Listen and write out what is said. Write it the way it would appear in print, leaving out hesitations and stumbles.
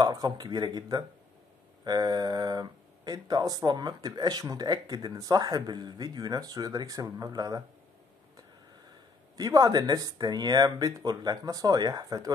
أرقام كبيرة جدا. انت أصلا ما بتبقاش متأكد ان صاحب الفيديو نفسه يقدر يكسب المبلغ ده. في بعض الناس التانية بتقول لك نصايح، فتقول.